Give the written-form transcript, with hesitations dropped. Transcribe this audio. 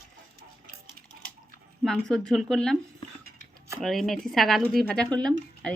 মাংসর ঝোল করলাম, আর এই মেথি শাক আলু দিয়ে ভাজা করলাম, আর।